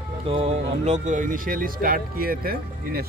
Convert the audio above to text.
तो हम लोग इनिशियली स्टार्ट किए थे इन।